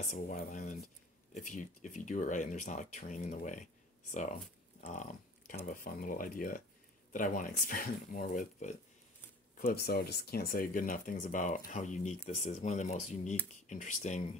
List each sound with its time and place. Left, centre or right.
0.1 s speech: left